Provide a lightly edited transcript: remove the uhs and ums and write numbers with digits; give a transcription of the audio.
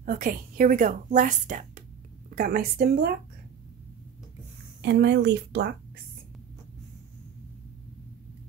Okay, here we go. Last step. Got my stem block and my leaf blocks.